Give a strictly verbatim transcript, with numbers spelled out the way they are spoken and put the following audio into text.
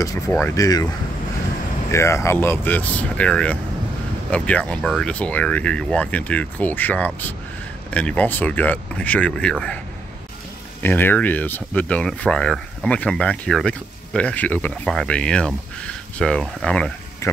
This before I do. Yeah, I love this area of Gatlinburg. This little area here you walk into, cool shops, and you've also got, let me show you over here. And here it is, the Donut Fryer. I'm gonna come back here. They, they actually open at five A M So I'm gonna come